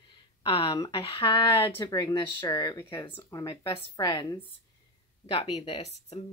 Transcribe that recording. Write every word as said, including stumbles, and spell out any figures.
Um, I had to bring this shirt because one of my best friends got me this. It's a